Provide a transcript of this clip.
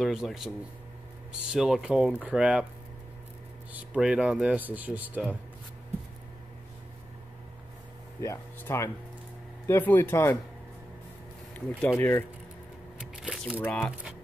There's like some silicone crap sprayed on this. It's just, yeah, it's time. Definitely time. Look down here, got some rot.